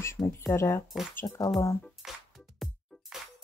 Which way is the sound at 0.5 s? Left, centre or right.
Left.